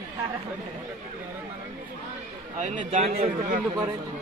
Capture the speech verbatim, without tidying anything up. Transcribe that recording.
होइन जाने। किन्नु पर्यो।